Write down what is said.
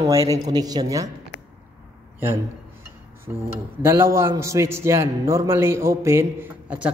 Wiring connection niya. Yan. So, dalawang switch dyan. Normally open at saka